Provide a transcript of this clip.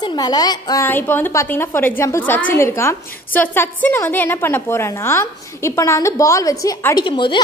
மேலே இப்போ வந்து பார்த்தீங்கன்னா ஃபார் எக்ஸாம்பிள் சச்சின் இருக்கான். ஸோ சச்சினை வந்து என்ன பண்ண போகிறேன்னா, இப்போ நான் வந்து பால் வச்சு அடிக்கும் போது